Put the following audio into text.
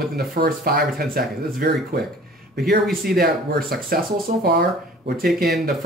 Within the first 5 or 10 seconds. It's very quick. But here we see that we're successful so far. We're taking the